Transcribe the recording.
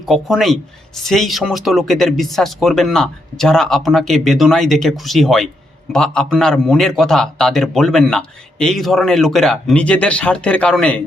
কখনোই সেই সমস্ত লোকেদের বিশ্বাস করবেন না যারা আপনাকে বেদনায় দেখে খুশি হয় বা আপনার মনের কথা তাদের বলবেন না। এই ধরনের লোকেরা নিজেদের স্বার্থের কারণে।